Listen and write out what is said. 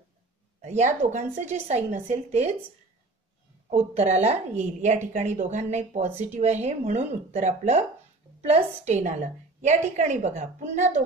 या दोघांचं जे साईन असेल तेच उत्तराला येईल. या ठिकाणी दोघांनाही पॉझिटिव्ह आहे म्हणून उत्तर आपलं +10 आलं. या ठिकाणी बघा, पुन्हा.